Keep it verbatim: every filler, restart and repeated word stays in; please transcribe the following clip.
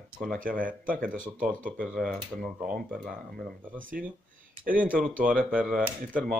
con la chiavetta, che adesso ho tolto per, per non romperla, almeno mi dà fastidio, e l'interruttore per il termostato.